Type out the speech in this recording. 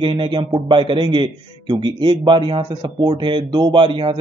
कहीं ना कहीं हम पुट बाय करेंगे, क्योंकि एक बार यहाँ से सपोर्ट है, दो बार यहाँ से।